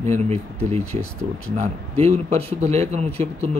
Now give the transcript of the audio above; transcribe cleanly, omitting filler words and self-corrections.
నేను మీకు తెలియచేస్తూ ఉంటున్నాను. దేవుని పరిశుద్ధ లేఖనము చెబుతున్న.